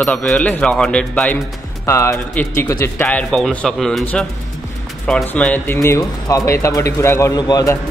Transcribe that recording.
तपाईँहरूले र 100/80को चाहिँ tyre pound सक्नुहुन्छ। फ्रन्ट्समा यति नै हो। अब यतापट्टि कुरा गर्नुपर्दा।